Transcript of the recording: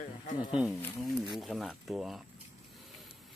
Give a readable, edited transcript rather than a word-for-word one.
อื้อหือดูขนาดตัว